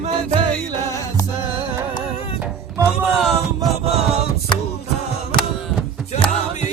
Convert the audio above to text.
Eylesen. Babam babam sultanım. Kamil.